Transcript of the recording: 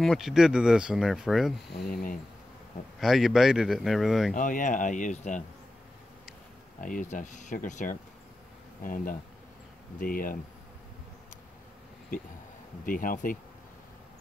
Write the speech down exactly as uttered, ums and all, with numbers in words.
What you did to this one there, Fred? What do you mean? How you baited it and everything. Oh yeah, I used uh, I used a sugar syrup and uh, the um, be, be healthy.